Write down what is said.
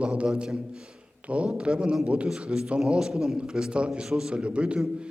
Благодаті. То треба нам бути з Христом Господом, Христа Ісуса любити.